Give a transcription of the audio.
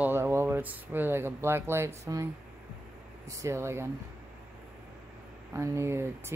All that well, but it's really like a black light, something. You see it like on the